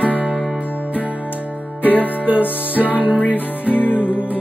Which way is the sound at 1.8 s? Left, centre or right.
Left.